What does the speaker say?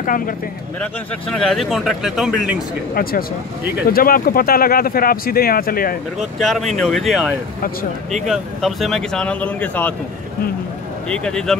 काम करते हैं? मेरा कंस्ट्रक्शन का है जी, कॉन्ट्रैक्ट लेता हूँ बिल्डिंग्स के। अच्छा। ठीक है। तो जब आपको पता लगा तो फिर आप सीधे यहाँ चले आए? मेरे को 4 महीने हो गए जी यहाँ आए। अच्छा। ठीक है, तब से मैं किसान आंदोलन के साथ हूँ। ठीक है जी, जब।